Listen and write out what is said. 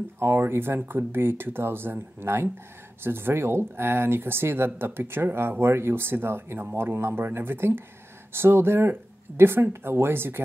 or even could be 2009. So it's very old, and you can see that the picture where you'll see the model number and everything. So there are different ways you can